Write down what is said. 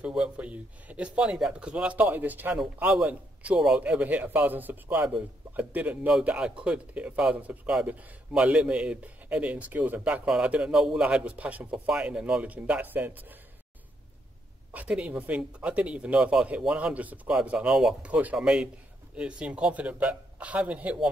If it weren't for you. It's funny that because when I started this channel, I weren't sure I would ever hit 1,000 subscribers. I didn't know that I could hit 1,000 subscribers. My limited editing skills and background, I didn't know. All I had was passion for fighting and knowledge. In that sense, I didn't even know if I'd hit 100 subscribers. I know I pushed, I made it seem confident, but having hit